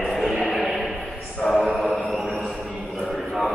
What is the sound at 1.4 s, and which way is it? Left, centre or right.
Mantra, centre.